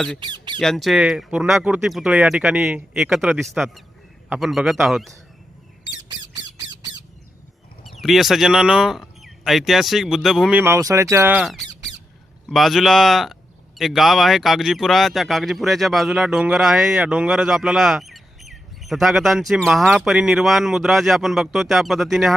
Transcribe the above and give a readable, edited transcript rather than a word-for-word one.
यांचे पूर्णाकृती पुतळे या ठिकाणी एकत्र दिसतात, आपण बघत आहोत. प्रिय सज्जनांनो, ऐतिहासिक बुद्धभूमी मावसाळ्याच्या बाजूला एक गाव आहे कागजीपुरा. त्या कागजीपुऱ्याच्या बाजूला डोंगर आहे. या डोंगर जो आपल्याला तथागतांची महापरिनिर्वाण मुद्रा जी आपण बघतो त्या पद्धतीने हा.